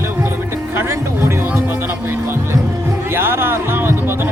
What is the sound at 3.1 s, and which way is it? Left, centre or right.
Speech, right.